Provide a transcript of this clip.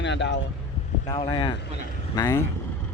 ดาว ดาวอะไรอ่ะ ไหน